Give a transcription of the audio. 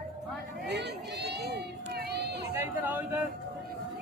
इधर आओ, इधर।